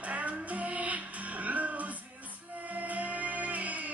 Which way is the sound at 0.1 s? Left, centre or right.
Right.